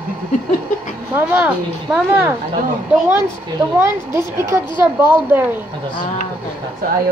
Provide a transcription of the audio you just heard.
Mama, Mama, the ones, this is because these are ball bearings. Ah, so ayaw.